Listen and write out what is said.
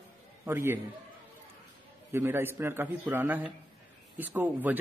और ये है, ये मेरा स्पिनर काफ़ी पुराना है। इसको वजन।